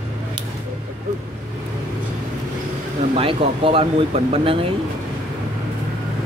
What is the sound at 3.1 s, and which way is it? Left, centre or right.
Speech, right.